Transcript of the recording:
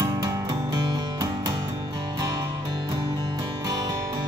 (no speech)